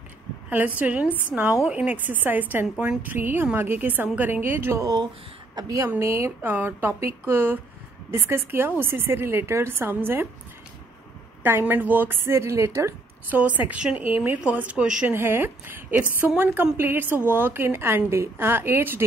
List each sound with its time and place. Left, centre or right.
0.5 s a woman's voice: right
4.7 s a woman's voice: right
6.4 s a woman's voice: right
11.4 s a woman's voice: right
13.3 s a woman's voice: centre
15.0 s a woman's voice: right